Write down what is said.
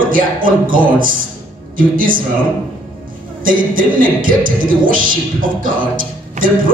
Their own gods in Israel. They then negated the worship of God. They brought